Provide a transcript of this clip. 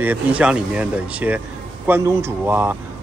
这些冰箱里面的一些关东煮啊。